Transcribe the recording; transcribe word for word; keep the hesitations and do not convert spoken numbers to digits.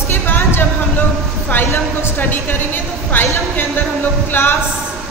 उसके बाद जब हम लोग फाइलम को स्टडी करेंगे तो फाइलम के अंदर हम लोग क्लास।